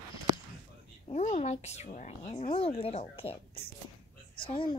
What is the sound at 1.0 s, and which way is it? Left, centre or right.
Speech, left.